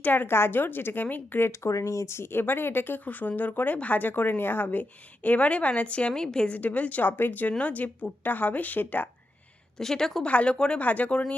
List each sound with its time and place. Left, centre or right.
0.0 s a woman's voice: left
1.4 s a woman's voice: left; by 6.5 s centre
6.5 s a woman's voice: left
9.7 s a woman's voice: centre
10.2 s a woman's voice: left